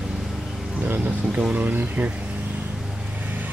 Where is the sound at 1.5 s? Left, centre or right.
Right.